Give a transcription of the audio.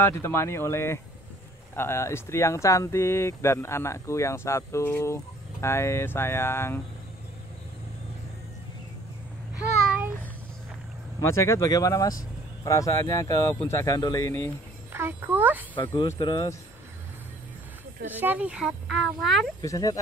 Ditemani oleh istri yang cantik dan anakku yang satu. Hai sayang. Hai. Mas Jagat, bagaimana Mas perasaannya ke Puncak Gandole ini? Bagus. Bagus, terus? Bisa lihat awan. Bisa lihat.